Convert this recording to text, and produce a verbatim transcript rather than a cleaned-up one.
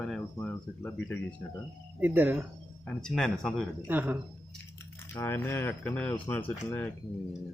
ఆయన ఉస్మానియా యూనివర్సిటీలో బీటెక్ చేసినట. ఇద్దరు. ఆయన చిన్న ఆయన సంతోష్ రెడ్డి. ఆహా. ఆయన అక్కడనే ఉస్మానియా యూనివర్సిటీలోనే.